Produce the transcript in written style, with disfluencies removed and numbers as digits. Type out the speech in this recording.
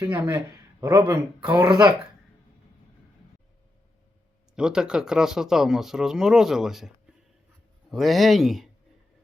Сьогодні ми робимо кавардак. Ось така красота у нас розморозилася. Легені.